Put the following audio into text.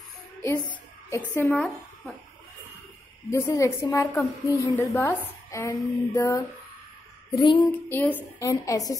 Is XMR. This is XMR company handlebars, and the ring is an SS.